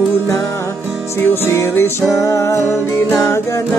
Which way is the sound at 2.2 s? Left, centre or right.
Left.